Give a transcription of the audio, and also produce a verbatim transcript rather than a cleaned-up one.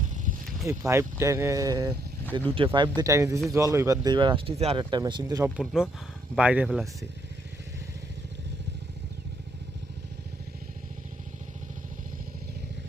এই পাইপ টেনে দুটো পাইপ দিয়ে টেনে দিয়েছি জল, ওইবার দিয়ে এবার আসতেছে আর একটা মেশিন দিয়ে সম্পূর্ণ বাইরে ফেলাচ্ছি।